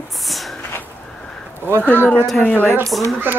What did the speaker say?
The little tiny lights.